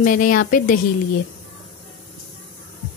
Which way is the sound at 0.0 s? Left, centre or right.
Left.